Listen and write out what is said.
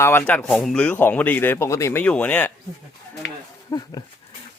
วันจัดของผมรื้อของพอดีเลย ปกติไม่อยู่อะเนี่ย นั่นแหละ